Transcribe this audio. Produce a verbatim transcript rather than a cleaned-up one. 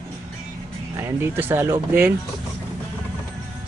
Ayan dito sa loob din.